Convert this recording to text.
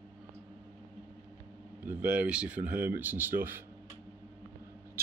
The various different hermits and stuff.